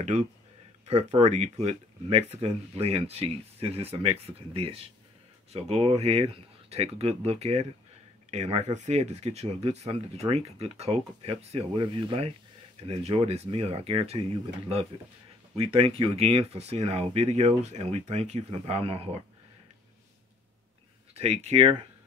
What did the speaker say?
I do prefer that you put Mexican blend cheese since it's a Mexican dish. So go ahead, take a good look at it. And like I said, just get you a good something to drink, a good Coke, a Pepsi, or whatever you like, and enjoy this meal. I guarantee you would love it. We thank you again for seeing our videos, and we thank you from the bottom of our heart. Take care.